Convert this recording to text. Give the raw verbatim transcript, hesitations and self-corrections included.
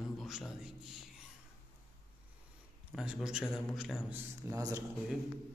Boshladik. Mana shu burchakdan boshlaymiz. Lazer qo'yib.